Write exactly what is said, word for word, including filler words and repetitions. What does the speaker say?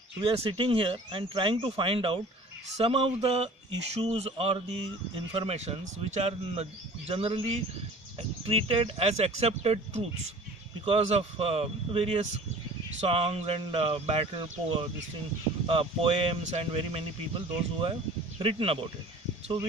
So we are sitting here and trying to find out some of the issues or the informations which are generally treated as accepted truths because of uh, various songs and uh, battle po- this thing, uh, poems and very many people, those who have written about it. So we.